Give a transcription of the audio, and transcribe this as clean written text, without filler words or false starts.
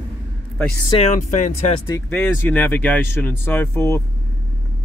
They sound fantastic. There's your navigation and so forth.